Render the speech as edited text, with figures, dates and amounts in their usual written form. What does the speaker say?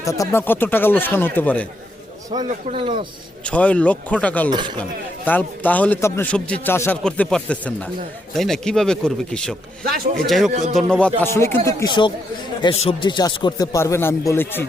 তাতে আপনার কত টাকা লোকসান হতে পারে? 6 লক্ষ টাকা লস। 6 লক্ষ টাকা লোকসান। তাহলে তো আপনি সবজি চাষ আর করতে পারতেছেন না, তাই না? কিভাবে করবে কৃষক? যাই হোক, ধন্যবাদ। আসলে কিন্তু কৃষক এর সবজি চাষ করতে পারবেন, আমি বলেছি।